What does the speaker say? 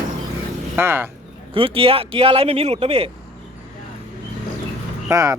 คือเกียร์อะไรไม่มีหลุดนะพี่